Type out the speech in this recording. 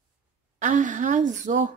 Arrasou!